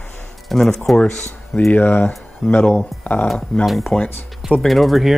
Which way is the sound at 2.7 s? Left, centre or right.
Left.